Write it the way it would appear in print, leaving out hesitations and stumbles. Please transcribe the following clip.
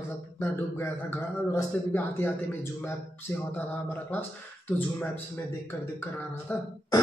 मतलब इतना डूब गया था। रास्ते पे भी आते आते मैं जूम ऐप से होता था हमारा क्लास, तो जूम ऐप से मैं देख कर आ रहा था।